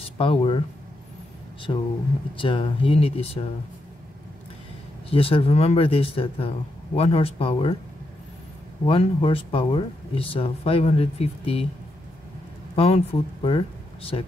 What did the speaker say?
Power. So its unit is just remember this, that 1 horsepower is 550 pound-foot per second.